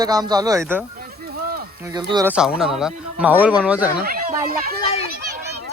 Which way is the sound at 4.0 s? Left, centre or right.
Right.